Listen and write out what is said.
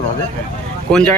হবে। কোন জায়গায়?